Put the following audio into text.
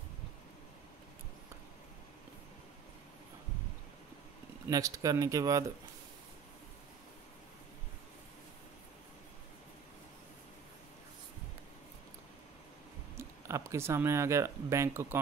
Next करने के बाद आपके सामने आ गया बैंक अकाउंट।